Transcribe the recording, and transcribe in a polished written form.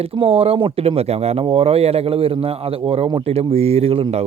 ശരിക്കും ഓരോ മുട്ടിലും വെക്കാം. കാരണം ഓരോ ഇലകൾ വരുന്ന അത് ഓരോ മുട്ടിലും വേരുകളുണ്ടാകും.